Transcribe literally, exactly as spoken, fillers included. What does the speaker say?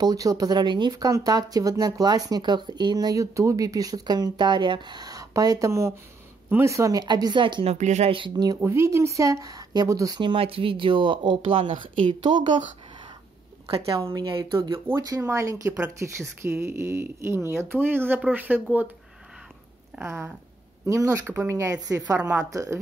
Получила поздравления и ВКонтакте, в Одноклассниках, и на Ютубе пишут в комментариях. Поэтому мы с вами обязательно в ближайшие дни увидимся. Я буду снимать видео о планах и итогах. Хотя у меня итоги очень маленькие, практически и, и нету их за прошлый год. А, немножко поменяется и формат.